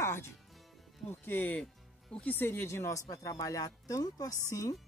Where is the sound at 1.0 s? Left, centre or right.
Left.